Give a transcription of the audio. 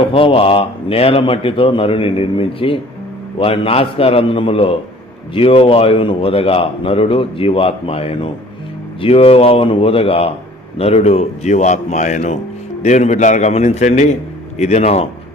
యెహోవా నేల మట్టితో నరుని నిర్మించి వారి నాసికారంధ్రములో జీవవాయువును ఊదగా నరుడు జీవాత్మాయను. జీవవాయువును ఊదగా నరుడు జీవాత్మాయను. దేవుని బిడ్డలారా గమనించండి, ఈ దినం.